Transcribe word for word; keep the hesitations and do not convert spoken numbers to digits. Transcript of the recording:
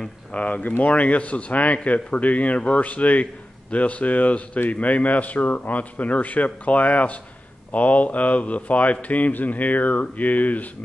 Uh, good morning, this is Hank at Purdue University. This is the Maymester Entrepreneurship class. All of the five teams in here use